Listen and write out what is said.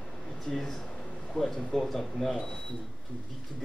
It is quite important now to be together.